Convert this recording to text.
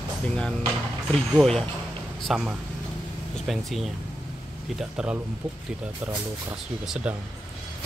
Dengan Freego ya, sama suspensinya, tidak terlalu empuk, tidak terlalu keras juga, sedang.